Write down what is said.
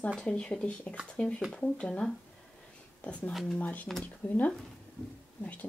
Natürlich für dich extrem viele Punkte, ne? Das machen wir mal. Ich nehme die grüne. Ich möchte